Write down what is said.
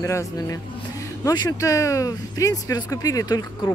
Разными. Ну, в общем-то, в принципе, раскупили только крупу.